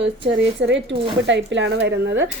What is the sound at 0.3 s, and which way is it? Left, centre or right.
Speech, right.